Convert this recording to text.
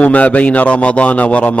ما بين رمضان ورمضان.